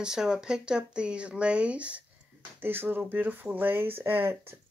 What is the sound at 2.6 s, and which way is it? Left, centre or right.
Speech, right.